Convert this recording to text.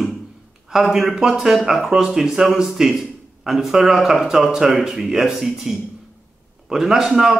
Have been reported across 27 states and the Federal Capital Territory (FCT). But the National